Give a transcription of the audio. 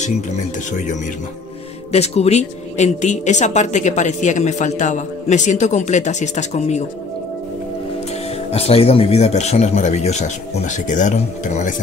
Simplemente soy yo misma. Descubrí en ti esa parte que parecía que me faltaba. Me siento completa si estás conmigo. Has traído a mi vida personas maravillosas. Unas se quedaron, permanecen.